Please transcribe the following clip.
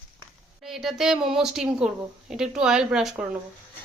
এটাতে মোমো স্টিম করব। এটা একটু অয়েল ব্রাশ করে নেবো।